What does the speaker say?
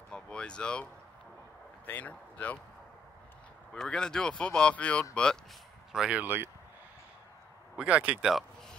My boy Zoe and Painter, Joe. We were going to do a football field, but right here, look it. We got kicked out.